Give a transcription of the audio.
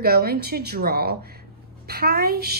Going to draw pie